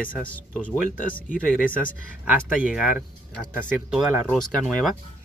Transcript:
Esas dos vueltas y regresas hasta llegar, hasta hacer toda la rosca nueva.